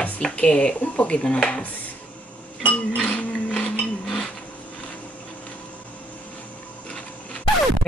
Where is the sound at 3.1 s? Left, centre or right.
Left.